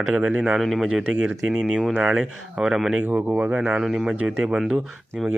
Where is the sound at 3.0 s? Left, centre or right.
Right.